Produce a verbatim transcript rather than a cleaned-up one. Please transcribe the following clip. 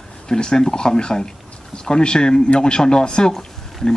ולסיים בכוכב מיכאל. אז כל מי שיום ראשון לא עסוק, אני